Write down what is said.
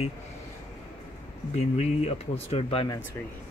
Been reupholstered by Mansory.